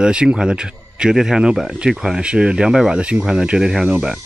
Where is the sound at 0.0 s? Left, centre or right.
Centre.